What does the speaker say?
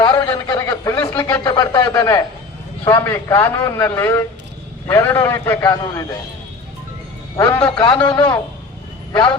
ಸಾರ್ವಜನಿಕರಿಗೆ ತಿಳಿಸ್ಲಿಕ್ಕೆ ಇಚ್ಛೆ ಪಡ್ತಾ ಇದ್ದೇನೆ. ಸ್ವಾಮಿ, ಕಾನೂನಿನಲ್ಲಿ ಎರಡು ರೀತಿಯ ಕಾನೂನಿದೆ. ಒಂದು ಕಾನೂನು ಯಾವ